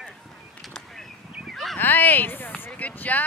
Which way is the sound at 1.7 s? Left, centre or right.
Left.